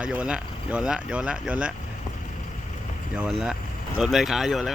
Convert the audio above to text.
โยนละโยนละโยนละโยนละ โยนละรถแม่ค้าโยนแล้ว。